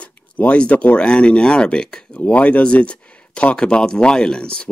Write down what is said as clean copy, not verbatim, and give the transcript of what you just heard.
Why is the Quran in Arabic? Why does it talk about violence?